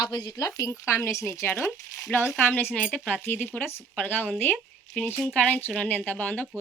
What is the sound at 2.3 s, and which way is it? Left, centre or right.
Speech, centre.